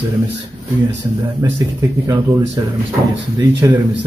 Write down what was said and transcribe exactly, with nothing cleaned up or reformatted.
Bünyesinde, Mesleki Teknik Anadolu Liselerimiz bünyesinde, ilçelerimizde.